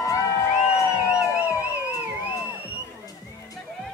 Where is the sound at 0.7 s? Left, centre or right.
Left.